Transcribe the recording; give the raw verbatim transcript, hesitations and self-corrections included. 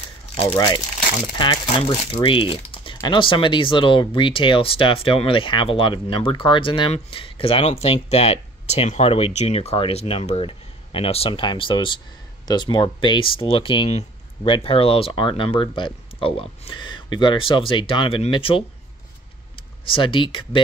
All right, on the pack number three. I know some of these little retail stuff don't really have a lot of numbered cards in them, 'cause I don't think that Tim Hardaway Junior card is numbered. I know sometimes those, those more base-looking red parallels aren't numbered, but oh well. We've got ourselves a Donovan Mitchell, Sadiq Bey.